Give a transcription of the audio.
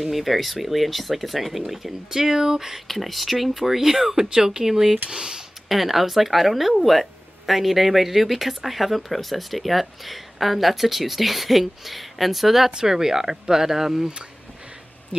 Me very sweetly, and she's like, is there anything we can do? Can I stream for you? Jokingly. And I was like, I don't know what I need anybody to do because I haven't processed it yet. That's a Tuesday thing. And so that's where we are. But.